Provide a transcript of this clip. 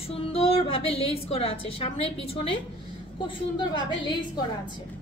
সুন্দরভাবে লেস করা আছে, সামনে পিছনে খুব সুন্দরভাবে লেস করা আছে।